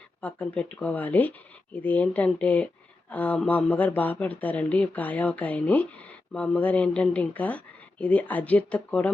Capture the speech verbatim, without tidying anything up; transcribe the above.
పక్కన పెట్టుకోవాలి. ఇది ఏంటంటే మా అమ్మగారు బాగా పెడతారండి ఈ కాయావకాయని. మా అమ్మగారు ఏంటంటే ఇంకా ఇది అజీర్తికి కూడా.